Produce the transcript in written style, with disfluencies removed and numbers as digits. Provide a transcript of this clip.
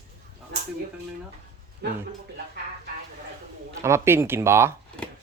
เอาซื้อครึ่งนึงเนาะ มันบ่เป็นราคาขายก็บ่ได้ชั่วโมง เอามาปิ้นกินบ่?